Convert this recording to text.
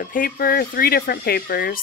The paper, three different papers.